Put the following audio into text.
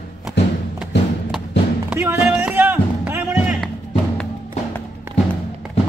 Team Hajar Area, Tae mone me.